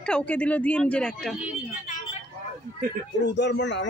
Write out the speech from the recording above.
ওকে দিল, দিয়ে নিজের একটা। উদার।